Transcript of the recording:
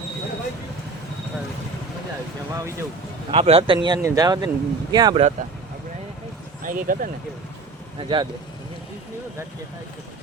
મજા આવી. આવી જવું. આપણે હતા ત્યાં ને જવા દે ને. ક્યાં આપણે હતા? અહીં કંઈક હતા ને? હા, જા દે.